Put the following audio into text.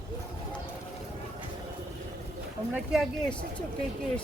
তোমরা কি আগে এসেছো? কে কে?